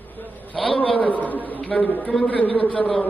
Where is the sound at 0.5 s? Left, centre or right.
Centre.